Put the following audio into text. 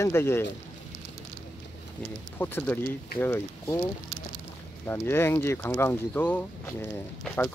세련되게 포트들이 되어 있고, 그다음 여행지 관광지도.